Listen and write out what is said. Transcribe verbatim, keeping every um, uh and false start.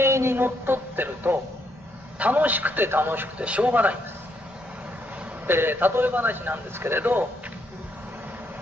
にのっとってると楽しくて楽しくてしょうがないんです。えー、例え話なんですけれど。